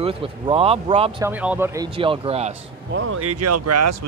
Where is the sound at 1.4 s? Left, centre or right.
Centre.